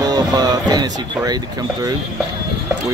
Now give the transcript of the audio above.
Of Fantasy Parade to come through. We